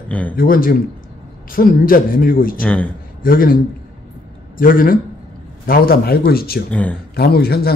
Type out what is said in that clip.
요건 지금 손 인자 내밀고 있죠. 여기는 나오다 말고 있죠. 나무 현상.